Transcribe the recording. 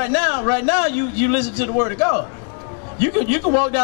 Right now, you listen to the word of God. You can walk down.